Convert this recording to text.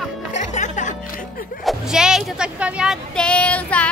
Gente, eu tô aqui com a minha deusa.